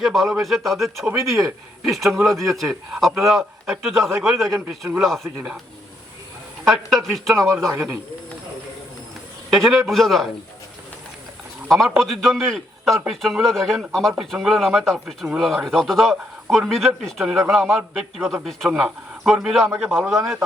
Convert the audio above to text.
ভালোবেসে তাদের ছবি দিয়ে পিস্টনগুলো দিয়েছে। আপনারা একটু যাচাই করে দেখেন পিস্টনগুলো আছে কিনা। একটা পিস্টন আমার জাগেনি, এখানে বোঝা যায়। আমার প্রতিদ্বন্দ্বী তার পিস্টনগুলো দেখেন, আমার পিস্টনগুলো নামায় তার পিস্টনগুলো লাগেছে। অথচ কর্মীদের পিস্টন, এটা কোনো আমার ব্যক্তিগত পিস্টন না। কর্মীরা আমাকে ভালো জানে।